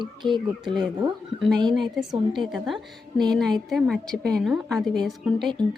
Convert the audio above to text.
గుర్తులేదు. మెయిన్ అయితే సొంటే కదా, నేనైతే మర్చిపోయాను. అది వేసుకుంటే ఇంకా.